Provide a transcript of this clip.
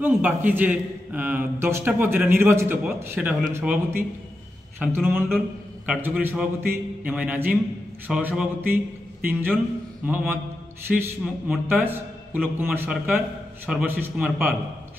এবং বাকি যে 10টা পদ যেটা নির্বাচিত পদ, সেটা হলেন সভাপতি শান্তনু মণ্ডল, কার্যকরী সভাপতি MI Nazim, সহসভাপতি 3 জন মোহাম্মদ শীর্ষ মোর্তাজ, পুলক কুমার সরকার, সর্বাশিস কুমার পাল।